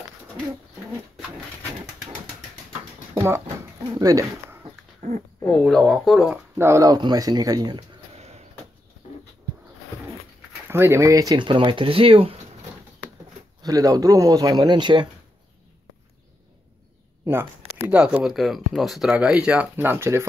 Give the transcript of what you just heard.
Acum, vedem. Oul au acolo, dar ăla oricum nu mai este nimic din el. Vedem, eu îi țin până mai târziu. O să le dau drumul, o să mai mănânce. Na. Și dacă văd că nu o să trag aici, n-am ce le fac.